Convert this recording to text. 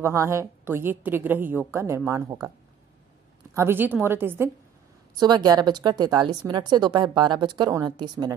वहां है, तो ये त्रिग्रही योग का निर्माण होगा। अभिजीत मुहूर्त इस दिन सुबह 11:43 से दोपहर 12:29।